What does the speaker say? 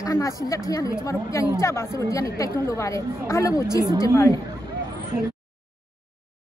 အာဏာရှင်လက်ထဲကနေ ကျမတို့ ပြန်ယူကြပါစို့လို့ ဒီကနေ တိုက်တွန်းလိုပါတယ်။ အားလုံးကို ကျေးဇူးတင်ပါတယ်။